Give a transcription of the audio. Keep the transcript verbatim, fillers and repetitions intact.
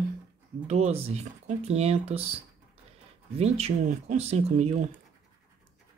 doze com quinhentos, vinte e um com cinco mil.